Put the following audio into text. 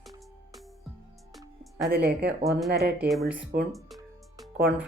അതിലേക്ക് 1.5 table spoon.